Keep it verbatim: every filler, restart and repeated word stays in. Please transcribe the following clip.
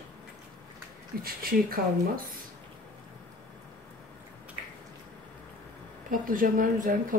İçi çiğ kalmaz. Patlıcanların üzerine.